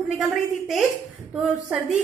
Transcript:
निकल रही थी तेज, तो सर्दी।